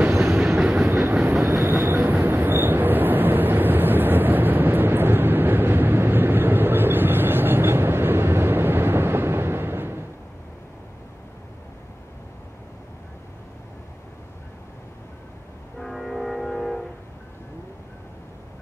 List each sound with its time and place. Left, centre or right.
0.2 s train: centre
0.8 s train: right
15.8 s train: centre